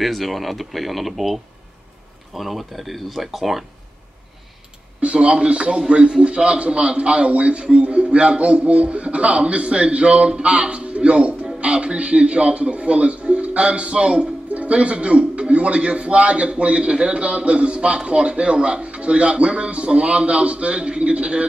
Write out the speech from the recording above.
Is though on another plate, another bowl. I don't know what that is. It's like corn. So I'm just so grateful. Shout out to my entire Wave crew. We have Opal, Miss St. John, Pops. Yo, I appreciate y'all to the fullest. And so, things to do. If you want to get fly, want to get your hair done, there's a spot called Hair Rack. So they got women's salon downstairs. You can get your hair